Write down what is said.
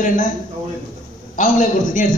என்ன? அவங்களே கொடுத்து நீ.